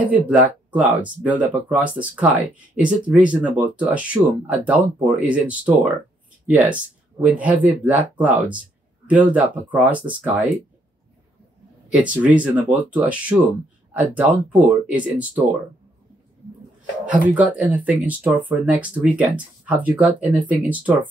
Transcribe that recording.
Heavy black clouds build up across the sky, is it reasonable to assume a downpour is in store? Yes, when heavy black clouds build up across the sky, it's reasonable to assume a downpour is in store. Have you got anything in store for next weekend? Have you got anything in store?